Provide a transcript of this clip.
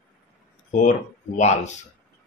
Four walls.